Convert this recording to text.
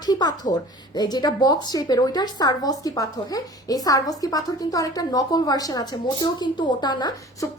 পাথর, যেটা বক্স শেপের, ওইটার সারভস্কি পাথর। হ্যাঁ, এই সারভস্কি পাথর কিন্তু আরেকটা নকল ভার্সন আছে, মোটেও কিন্তু ওটা না। সো